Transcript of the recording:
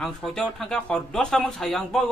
Ang 6ta o thangkhe hor 10ta mang sai ang bo.